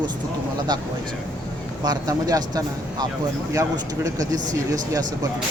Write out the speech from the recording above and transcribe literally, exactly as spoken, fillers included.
वस्तू तुम्हाला दाखवायची. भारतामध्ये असताना आपण या गोष्टीकडे कधीच सिरियसली असं बघितलं.